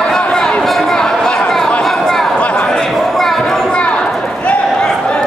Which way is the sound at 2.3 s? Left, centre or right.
Left.